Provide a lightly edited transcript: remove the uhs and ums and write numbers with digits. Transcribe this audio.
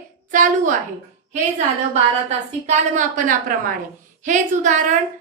चालू आहे. हे झालं 12 तासी कालमापनाप्रमाणे. हेच उदाहरण.